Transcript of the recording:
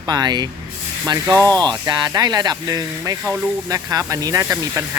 ไป มันก็จะได้ระดับหนึ่งไม่เข้ารูปนะครับ อันนี้น่าจะมีปัญหา